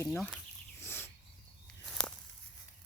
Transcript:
เนาะ